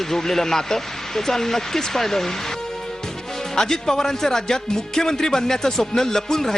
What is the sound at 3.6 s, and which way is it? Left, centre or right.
Speech, centre.